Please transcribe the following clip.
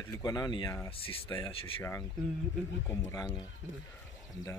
Tulikuwa nayo ni ya sister ya shosho yangu huko Murang'a. And